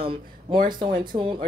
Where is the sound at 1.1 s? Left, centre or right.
Right.